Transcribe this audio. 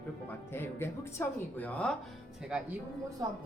예쁠 것 같아. 이게 흑청이고요. 제가 입은 모습 한번.